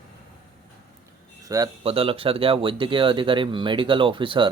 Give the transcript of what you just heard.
So यात पदं लक्षात घ्या. वैद्यकीय अधिकारी, मेडिकल ऑफिसर.